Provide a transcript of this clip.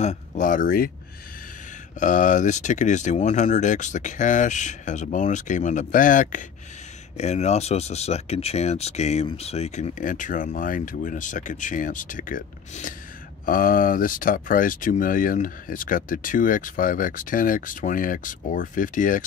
Lottery. This ticket is the 100x the cash, has a bonus game on the back, and it also is a second chance game, so you can enter online to win a second chance ticket. This top prize, 2 million. It's got the 2x, 5x, 10x, 20x, or 50x.